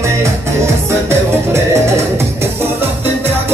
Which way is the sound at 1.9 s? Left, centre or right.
Right.